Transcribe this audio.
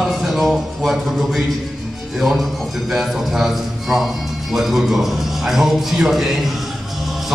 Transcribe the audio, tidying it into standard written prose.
Marcelo Huatulco Beach, the one of the best hotels from Huatulco. I hope see you again.